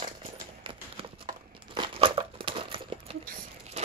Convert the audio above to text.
Oops.